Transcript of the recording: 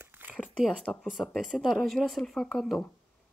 Hârtia asta pusă peste, dar aș vrea să-l fac cadou.